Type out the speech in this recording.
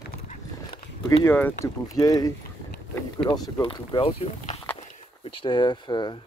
Briare to Bouvier. Then you could also go to Belgium, which they have.